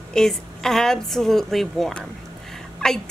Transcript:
Is absolutely warm. I